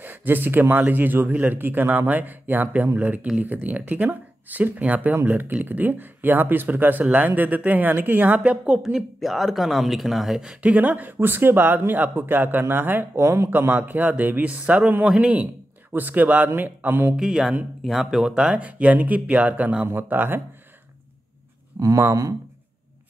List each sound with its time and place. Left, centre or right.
0.0 s speech: right
13.5 s speech: right
17.2 s speech: centre; by 20.4 s right
21.7 s speech: right